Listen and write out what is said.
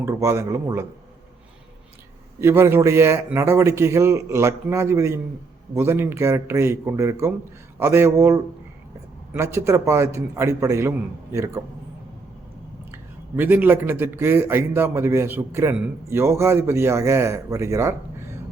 3 பாதங்களும் உள்ளது. இவர்களுடைய நடவடிக்கைகள் லக்னாதிபதியின் புதனின் கேரக்டரை கொண்டிருக்கும். அதேபோல் நட்சத்திர பாதத்தின் அடிப்படையிலும் இருக்கும். மிதுன் லக்னத்திற்கு 5ஆம் அதிபதி சுக்கிரன் யோகாதிபதியாக வருகிறார்.